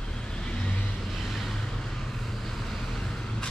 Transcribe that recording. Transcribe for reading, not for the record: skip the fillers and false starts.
(no speech)